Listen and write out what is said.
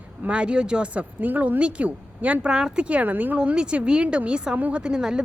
Mario Joseph, നിങ്ങൾ ഒന്നിക്കൂ. ഞാൻ പ്രാർത്ഥിക്കുകയാണ്, നിങ്ങൾ ഒന്നിച്ച് വീണ്ടും ഈ സമൂഹത്തിന് നല്ലത്.